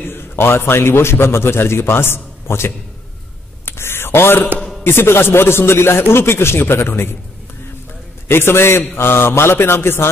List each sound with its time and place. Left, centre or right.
0.1 s a man's voice: left
3.6 s a sound: left
4.8 s speech: left
8.3 s speech: left